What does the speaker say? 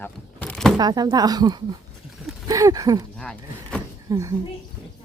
สาวซ้ำเท่า ใช่.